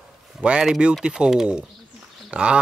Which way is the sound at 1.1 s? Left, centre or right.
Centre.